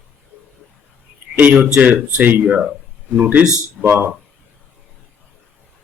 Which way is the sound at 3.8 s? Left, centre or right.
Right.